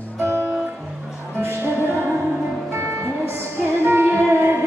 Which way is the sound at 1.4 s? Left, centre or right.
Right.